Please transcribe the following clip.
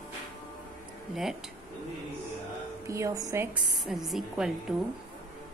Let p of x is equal to